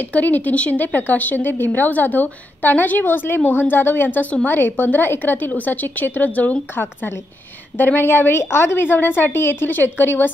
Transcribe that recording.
शेतकरी नितीन शिंदे, प्रकाश शिंदे, भीमराव जाधव, तानाजी भोसले, मोहन जाधव यांचा सुमारे 15 एकरातील ऊसाचे क्षेत्र जळून खाक झाले. दरम्यान यावेळी आग विझवण्यासाठी येथील शेतकरी व